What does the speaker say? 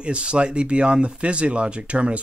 is slightly beyond the physiologic terminus.